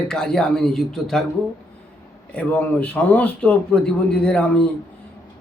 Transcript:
কাজে আমি নিযুক্ত থাকব এবং সমস্ত প্রতিবন্ধীদের আমি।